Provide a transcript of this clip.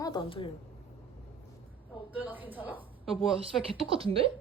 하나도 안 털려. 야, 어때? 나 괜찮아? 야, 뭐야, 씨발 개 똑같은데?